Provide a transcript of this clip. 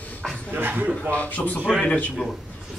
Я же говорю, по Чтобы супруге легче было.